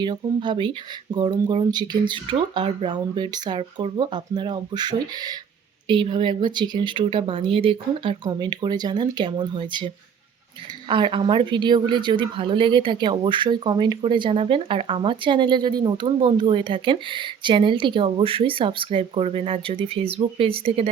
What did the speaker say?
এরকমভাবেই গরম গরম চিকেন স্টু আর brown bread serve করব। আপনারা অবশ্যই এইভাবে একবার চিকেন স্টুটা বানিয়ে দেখুন আর কমেন্ট করে জানান কেমন হয়েছে। আর আমার ভিডিওগুলি যদি ভালো লেগে থাকে অবশ্যই কমেন্ট করে জানাবেন। আর আমার চ্যানেলে যদি নতুন বন্ধু হয়ে থাকেন চ্যানেলটিকে অবশ্যই সাবস্ক্রাইব করবেন। আর যদি ফেসবুক পেজ থেকে